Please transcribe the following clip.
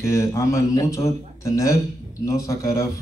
Que ama el mucho tener no sacará.